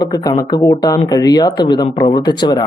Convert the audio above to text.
കണക്ക് കൂട്ടാൻ കഴിയാത്ത വിധം പ്രവർത്തിച്ചവരാണ്.